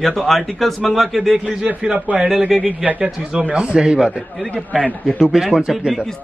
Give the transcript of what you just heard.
या तो आर्टिकल्स मंगवा के देख लीजिए, फिर आपको आइडिया लगेगा कि क्या क्या चीजों में हम। सही बात है। ये देखिए पैंट, ये 2 पीस कॉन्सेप्ट के अंदर। इस।